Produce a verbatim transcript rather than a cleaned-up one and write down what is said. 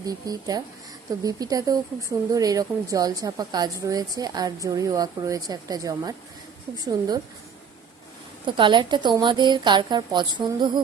বিপিটা। তো বিপিটাতেও খুব সুন্দর এরকম জল ছাপা কাজ রয়েছে আর জরি ওয়ার্ক রয়েছে একটা জমাট, খুব সুন্দর। তো কালারটা তোমাদের কার কার পছন্দ?